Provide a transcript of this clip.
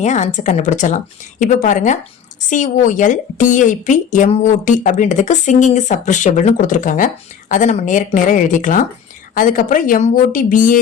Answer கண்டுபிடிச்சிடலாம். இப்போ பாருங்க, COL TIP MOT அப்படின்றதுக்கு சிங்கிங் is அப்ரிஷியபிள்னு கொடுத்துருக்காங்க. அதை நம்ம நேருக்கு நேராக எழுதிக்கலாம். அதுக்கப்புறம் MOT.